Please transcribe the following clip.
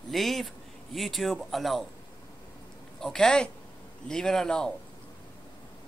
Leave YouTube alone. Okay? Leave it alone.